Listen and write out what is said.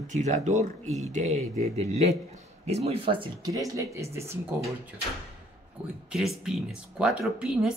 Ventilador y de LED. Es muy fácil. 3 LED es de 5 voltios. 3 pines. 4 pines.